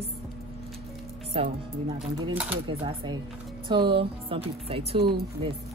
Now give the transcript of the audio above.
So we're not gonna get into it because I say tulle, some people say tulle. Listen.